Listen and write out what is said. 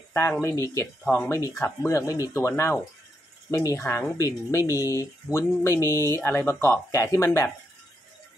ตั้งไม่มีเกล็ดพองไม่มีขับเมือกไม่มีตัวเน่า ไม่มีหางบินไม่มีวุ้นไม่มีอะไรมาเกาะแกะที่มันแบบ